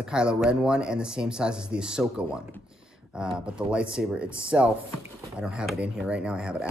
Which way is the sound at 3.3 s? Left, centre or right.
Centre.